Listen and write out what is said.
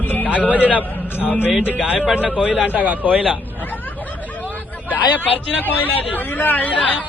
కాకపోతే ఈడ వేటి గాయపడిన కోయిల అంట, ఆ కోయిల గాయపరిచిన కోయిల అది.